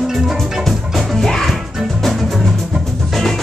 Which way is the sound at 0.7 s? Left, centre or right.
Centre.